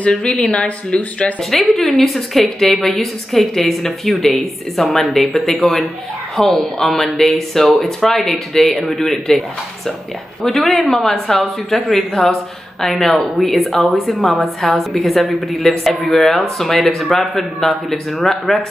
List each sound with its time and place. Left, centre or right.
0.1 s speech: centre
1.4 s a woman's voice: centre
10.7 s a woman's voice: centre